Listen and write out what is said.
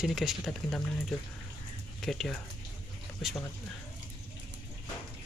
Sini guys, kita bikin thumbnailnya dulu. Oke, dia bagus banget.